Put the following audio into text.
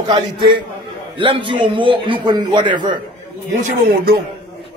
Kalite, lè m di yon mo, nou pran whatever. Bondye ban m yon don.